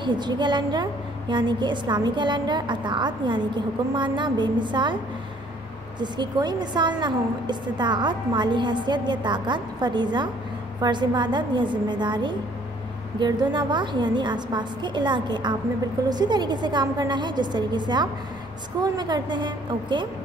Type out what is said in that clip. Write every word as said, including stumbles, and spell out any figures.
हिजरी calendar यानी कि इस्लामी calendar, अताअत यानी कि हुक्म मानना, बेमिसाल जिसकी कोई मिसाल ना हो, इस्तिताअत माली हैसियत या ताकत, फ़रीज़ा फ़र्ज़ इबादत या ज़िम्मेदारी, गिरदोनवाह यानी आसपास के इलाके। आपने बिल्कुल उसी तरीके से काम करना है जिस तरीके से आप स्कूल में करते हैं। ओके।